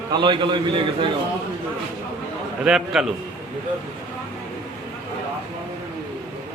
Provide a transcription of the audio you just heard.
কালোয় কালোয় মিলে গেছে। র্যাপ কালো।